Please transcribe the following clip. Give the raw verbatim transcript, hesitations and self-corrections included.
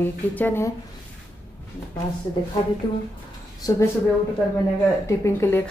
ये किचन है, पास से दिखा देती हूँ। सुबह सुबह उठकर मैंने टिफिन के लिए।